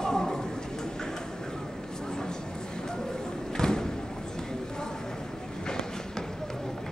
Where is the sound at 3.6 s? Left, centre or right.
Left.